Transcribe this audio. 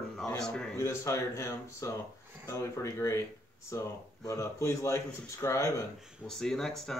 Off screen. We just hired him, so that'll be pretty great. So, but please like and subscribe, and we'll see you next time.